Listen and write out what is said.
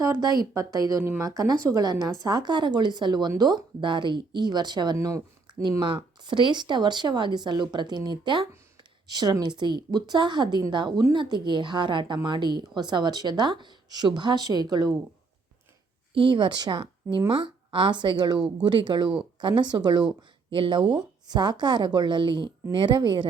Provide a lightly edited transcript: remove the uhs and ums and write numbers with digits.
2025 ನಿಮ್ಮ ಕನಸುಗಳನ್ನು ಸಾಕಾರಗೊಳಿಸಲು ಒಂದು ದಾರಿ. ಈ ವರ್ಷವನ್ನು ನಿಮ್ಮ ಶ್ರೇಷ್ಠ ವರ್ಷವಾಗಿಸಲು ಪ್ರತಿನಿತ್ಯ ಶ್ರಮಿಸಿ, ಉತ್ಸಾಹದಿಂದ ಉನ್ನತಿಗೆ ಹಾರಾಟ ಮಾಡಿ. ಹೊಸ ವರ್ಷದ ಶುಭಾಶಯಗಳು. ಈ ವರ್ಷ ನಿಮ್ಮ ಆಸೆಗಳು, ಗುರಿಗಳು, ಕನಸುಗಳು ಎಲ್ಲವೂ ಸಾಕಾರಗೊಳ್ಳಲಿ, ನೆರವೇರಲಿ.